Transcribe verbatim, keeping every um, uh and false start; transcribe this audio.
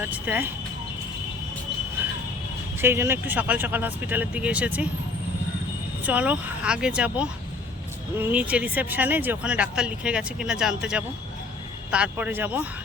দেয়, সেই জন্য একটু সকাল সকাল হসপিটালের দিকে এসেছি। চলো আগে যাব নিচে রিসেপশানে, যে ওখানে ডাক্তার লিখে গেছে কিনা জানতে যাব, তারপরে যাব।